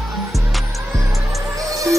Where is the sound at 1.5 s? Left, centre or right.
Right.